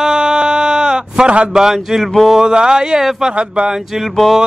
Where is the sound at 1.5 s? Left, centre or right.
Centre.